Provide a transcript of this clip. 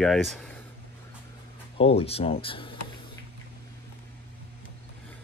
Guys. Holy smokes.